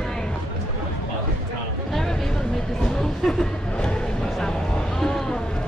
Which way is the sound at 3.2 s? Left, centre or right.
Centre.